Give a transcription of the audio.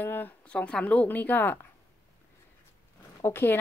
สองสามลูกนี่ก็ โอเคนะ